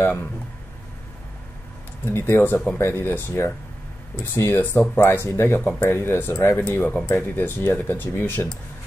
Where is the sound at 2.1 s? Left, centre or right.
Left.